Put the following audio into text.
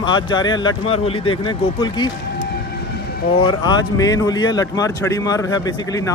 आज जा रहे हैं लठमार होली देखने गोकुल की, और आज मेन होली है, लठमार छड़ी मार है बेसिकली।